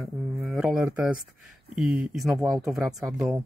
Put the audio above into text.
roller test i znowu auto wraca do